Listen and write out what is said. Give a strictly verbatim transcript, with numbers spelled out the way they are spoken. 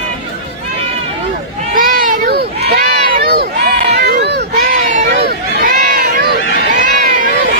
Perú, Perú, Perú, Perú, Perú.